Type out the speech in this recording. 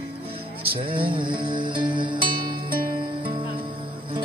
C'è.